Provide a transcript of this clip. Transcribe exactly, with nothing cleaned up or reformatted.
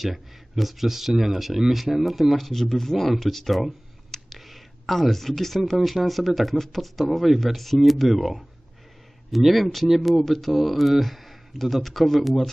Rozprzestrzeniania się. I myślałem nad tym właśnie, żeby włączyć to, ale z drugiej strony pomyślałem sobie tak, no w podstawowej wersji nie było. I nie wiem, czy nie byłoby to y, dodatkowe ułatwienie.